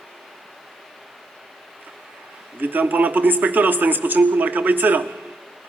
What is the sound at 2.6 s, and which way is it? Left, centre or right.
Speech, right.